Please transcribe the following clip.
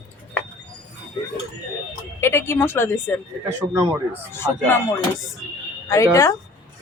এটা কি মশলা দিচ্ছেন? এটা শুকনো মরিচ। শুকনা মরিচ। আর এটা?